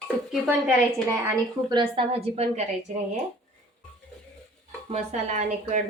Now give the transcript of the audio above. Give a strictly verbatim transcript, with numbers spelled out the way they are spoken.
सुक्की पण करायची नाही आणि खूप रस्सा भाजी पण करायची नाही आहे. मसाला आणि कड.